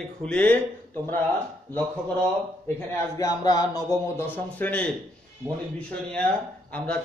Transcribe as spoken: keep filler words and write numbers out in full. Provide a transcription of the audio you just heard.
খুলে তোমরা লক্ষ্য করো, এখানে আজকে আমরা নবম ও দশম শ্রেণীর গণিত বিষয় নিয়ে আমরা।